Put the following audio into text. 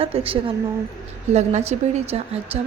प्रेक्षकांनो, लग्नाची बेडीच्या आजच्या.